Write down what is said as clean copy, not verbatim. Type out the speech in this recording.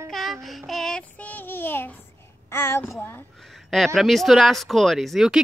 K, S e S. Água. É, pra misturar as cores. E o que